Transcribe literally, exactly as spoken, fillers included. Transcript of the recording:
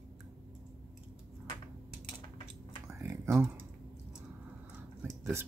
There you go. Make this